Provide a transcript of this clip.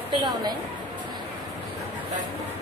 দাও নাই।